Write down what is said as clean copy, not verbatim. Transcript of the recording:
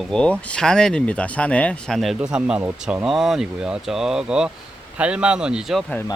요거 샤넬입니다. 샤넬도 35,000원이고요. 저거 8만원이죠.